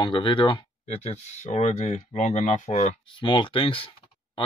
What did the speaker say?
The video. It is already long enough for small things.